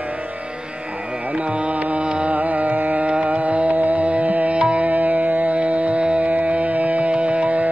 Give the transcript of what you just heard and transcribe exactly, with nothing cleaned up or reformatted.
आना।